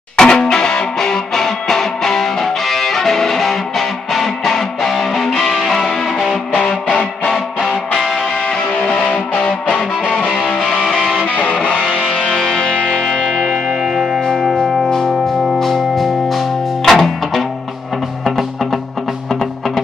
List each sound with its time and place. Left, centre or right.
0.2 s music: centre
7.2 s music: centre
8.5 s music: centre
9.1 s music: left
10.6 s music: centre
11.1 s music: left
11.8 s music: centre
13.7 s music: centre
14.2 s music: centre